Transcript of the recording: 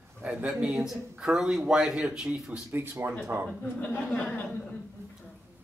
And that means curly white-haired chief who speaks one tongue.